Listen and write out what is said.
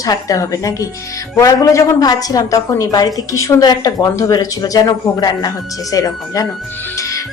ছাড়তে হবে নাকি? বড়াগুলো যখন ভাজছিলাম তখনই বাড়িতে কি সুন্দর একটা গন্ধ বেরোচ্ছিল, যেন ভোগ রান্না হচ্ছে সেরকম, জানো।